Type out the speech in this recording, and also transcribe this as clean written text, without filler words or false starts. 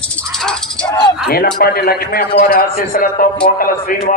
నీలంపాటి లక్ష్మీ అమ్మవారి ఆశీస్సులతో పోకల శ్రీనివాస్.